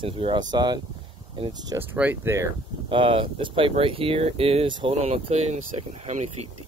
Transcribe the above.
Since we were outside, and it's just right there. This pipe right here is, hold on, I'll tell you in a second how many feet deep.